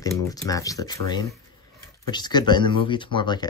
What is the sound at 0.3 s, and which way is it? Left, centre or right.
Speech, centre.